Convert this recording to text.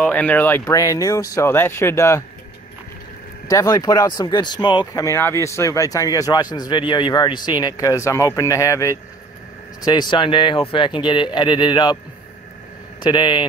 And they're like brand new, so that should definitely put out some good smoke. I mean, obviously, by the time you guys are watching this video, you've already seen it, because I'm hoping to have it. Today's Sunday. Hopefully I can get it edited up today.